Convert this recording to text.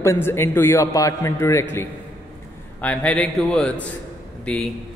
Opens into your apartment directly. I'm heading towards the